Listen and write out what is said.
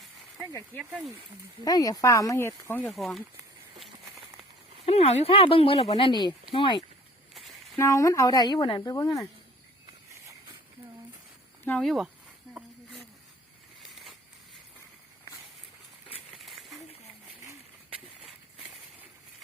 ทั้งอยากเก็บทั้ง ทั้งอย่าฝ่ามาเฮ็ดของเจ้าของ มันเหงาอยู่ค่ะเบิ่งเบิดแล้วบ่นั่นนี่น้อย เงามันเอาได้อยู่บ่นั่นไปเบิ่งกันน่ะ เงาอยู่บ่